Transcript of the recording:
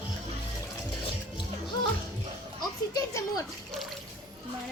ออกซิเจนจะหมด